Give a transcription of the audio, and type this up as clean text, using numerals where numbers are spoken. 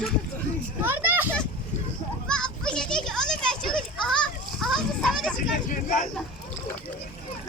Orada. Bak bu şey diyor ki oğlum ben çok aha Mustafa da çıkardı.